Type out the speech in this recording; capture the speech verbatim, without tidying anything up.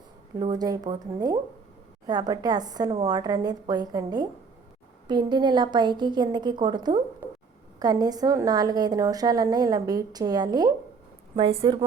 Loose అయిపోతుంది. కాబట్టి అస్సలు వాటర్ అనేది పోయకండి. పిండిని ఇలా పైకి కిందకి కొడుతూ కనీసం నాలుగైదు నిమిషాలన్నా ఇలా బీట్ చేయాలి. మైసూర్.